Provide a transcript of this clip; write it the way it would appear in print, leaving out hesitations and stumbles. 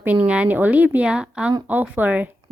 Nga ni Olivia ang offer.